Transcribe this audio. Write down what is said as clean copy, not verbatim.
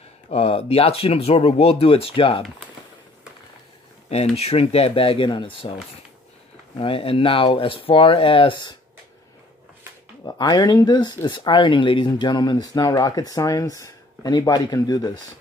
The oxygen absorber will do its job and shrink that bag in on itself. All right, and now as far as ironing this, it's ironing, ladies and gentlemen. It's not rocket science. Anybody can do this.